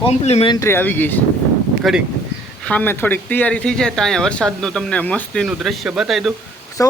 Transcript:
Complimentary આવી ગઈ છે. ઘડીક સામે થોડીક તૈયારી થઈ જાય તો અહીંયા વરસાદનું તમને મસ્તીનું દ્રશ્ય બતાવી દઉં. સૌ.